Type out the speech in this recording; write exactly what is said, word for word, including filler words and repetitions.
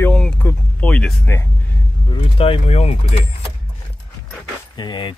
四駆っぽいですね。フルタイム四駆で、えー、